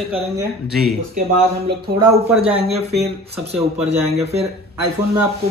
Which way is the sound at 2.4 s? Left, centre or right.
Centre.